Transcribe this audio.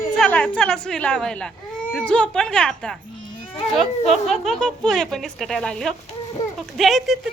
चला चला सुई लावायला. ते झोपण का आता. हो हो हो हो हो, पोहे पण निसकटायला लागले. हो हो, द्या.